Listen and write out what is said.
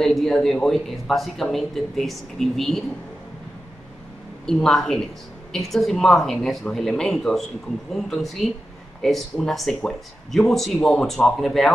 El día de hoy es básicamente describir imágenes. Estas imágenes, los elementos en conjunto en sí, es una secuencia. You will see what we're talking about.